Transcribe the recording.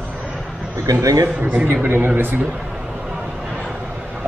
You can drink it, you can keep it in your receiver.